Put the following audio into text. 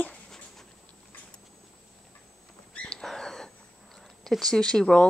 Did sushi roll